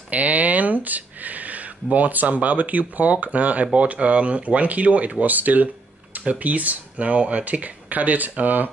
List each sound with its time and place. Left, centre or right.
0.1 s speech: right